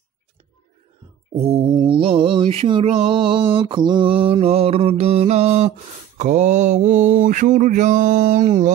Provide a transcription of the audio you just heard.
Ulaşır aklın ardına, kavuşur canlar.